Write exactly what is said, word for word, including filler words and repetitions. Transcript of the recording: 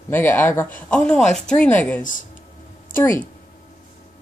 Mega Aggron. Oh no, I have three Megas. Three.